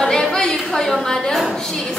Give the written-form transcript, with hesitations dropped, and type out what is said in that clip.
Whatever you call your mother, she is.